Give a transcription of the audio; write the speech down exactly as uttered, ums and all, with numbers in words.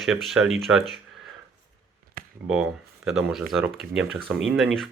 Się przeliczać, bo wiadomo, że zarobki w Niemczech są inne niż w